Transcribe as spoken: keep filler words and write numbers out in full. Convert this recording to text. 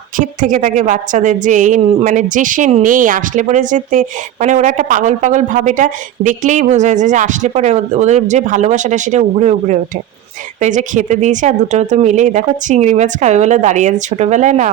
আক্ষেপ থেকে থাকে বাচ্চাদের যে এই মানে যে সে নেই, আসলে পরে যে মানে ওরা একটা পাগল পাগল ভাব, এটা দেখলেই বোঝা যায় যে আসলে পরে ওদের যে ভালোবাসাটা সেটা উভড়ে উভড়ে ওঠে। তো এই যে খেতে দিয়েছে, আর দুটো তো মিলেই দেখো চিংড়ি মাছ খাবে বলে দাঁড়িয়ে আছে। ছোটোবেলায় না।